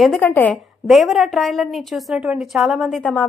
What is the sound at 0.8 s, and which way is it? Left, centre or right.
A woman's voice, centre.